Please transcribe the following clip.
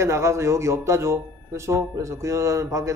나가서 여기 없다죠. 그렇죠? 그래서 그 여자는 밖에.